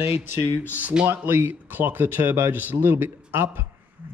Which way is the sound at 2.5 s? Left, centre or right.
Right.